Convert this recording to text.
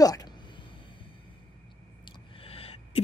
God.